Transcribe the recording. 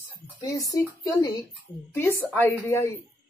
Basically, this idea